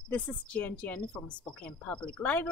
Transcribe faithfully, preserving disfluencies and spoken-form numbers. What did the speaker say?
This is Jian Jian from Spokane Public Library.